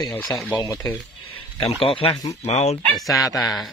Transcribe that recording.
ឲ្យសាកបងមកធ្វើកម្មករខ្លះមកសារតា។